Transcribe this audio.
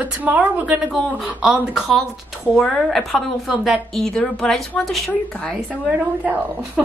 But tomorrow we're gonna go on the college tour. I probably won't film that either, but I just wanted to show you guys that we're at a hotel.